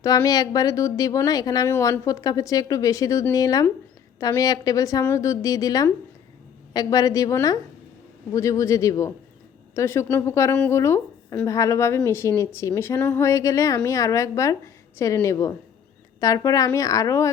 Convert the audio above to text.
তো আমি একবারে দুধ দিব না, এখানে আমি 1/4 কাপের চেয়ে একটু বেশি দুধ নিলাম। তো আমি 1 টেবিল চামচ দুধ দিয়ে দিলাম, একবারে দিব না, বুঝে বুঝে দিব। তো শুকনো উপকরণগুলো আমি ভালোভাবে মিশিয়ে নিচ্ছি। মেশানো হয়ে গেলে আমি আরও একবার ছেড়ে নেব। তারপরে আমি আরও